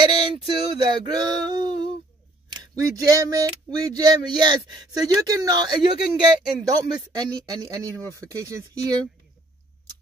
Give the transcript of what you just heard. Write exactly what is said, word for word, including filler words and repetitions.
Get into the groove. We jamming, we jamming. Yes. So you can know, you can get and don't miss any, any, any notifications here.